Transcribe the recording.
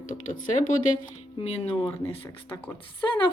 Тобто це буде мінорний секстакорд. Все.